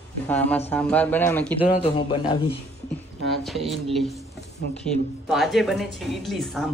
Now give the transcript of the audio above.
આમાં સાંભાર બનાવે, મેં કીધું નતું હું બનાવી. આ છે ઈડલી નું ખીરું. તો આજે બને છે ઈડલી સાંભાર.